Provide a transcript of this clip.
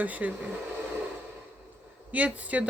Siebie. Jedzcie.